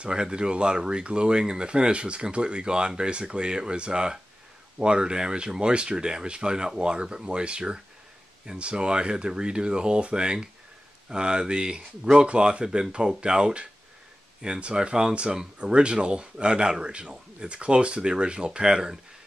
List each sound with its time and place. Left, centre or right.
0.0 s speech: right